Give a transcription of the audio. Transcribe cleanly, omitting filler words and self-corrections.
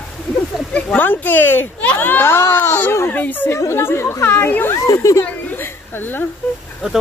Monkey. Wrong. Basic. Ala.